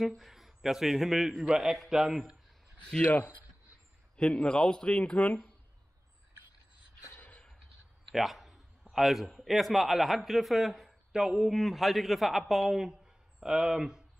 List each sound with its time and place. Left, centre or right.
0.0 s a man's voice: centre
2.8 s a man's voice: centre
4.3 s a man's voice: centre
7.2 s a sound: left
8.1 s a sound: centre
8.9 s a man's voice: centre